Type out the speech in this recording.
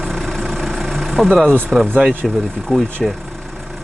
Od razu sprawdzajcie, weryfikujcie.